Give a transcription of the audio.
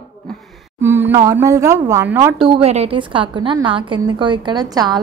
నార్మల్గా 1 or 2 varieties కాకుండా నాకెందుకో ఇక్కడ చాలా.